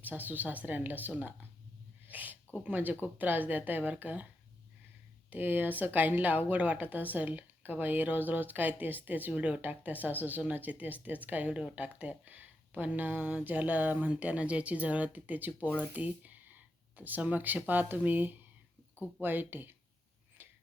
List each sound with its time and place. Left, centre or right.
0.0 s speech: right
5.3 s speech: right
11.5 s speech: right
20.4 s whispering: right